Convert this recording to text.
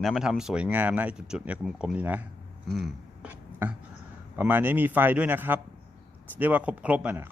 นะมันทำสวยงามนะไอ้จุดๆเนี่ยกลมๆนี่นะ อ่ะ ประมาณนี้มีไฟด้วยนะครับ เรียกว่าครบๆอ่ะนะ